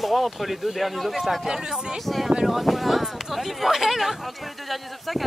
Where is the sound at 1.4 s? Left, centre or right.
Centre.